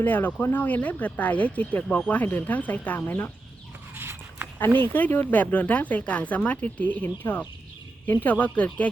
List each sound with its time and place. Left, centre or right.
0.0 s speech: left
3.9 s a sound: right
4.9 s speech: left